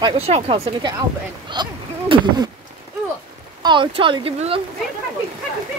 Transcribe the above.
Right, watch out, Kelsey. Let me get Albert in. Oh, Charlie, give us a...